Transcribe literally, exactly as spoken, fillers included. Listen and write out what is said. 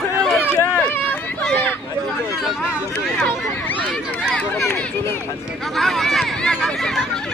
往前。来，先坐，先坐，坐后面，坐那个盘子。